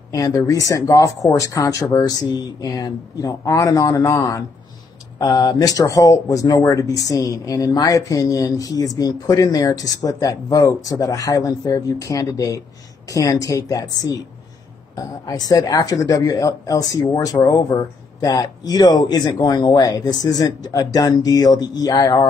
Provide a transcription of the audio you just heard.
And the recent golf course controversy and, you know, on and on and on, Mr. Holt was nowhere to be seen. And in my opinion, he is being put in there to split that vote so that a Highland Fairview candidate can take that seat. I said after the WLC wars were over that EaDo isn't going away. This isn't a done deal, the EIR.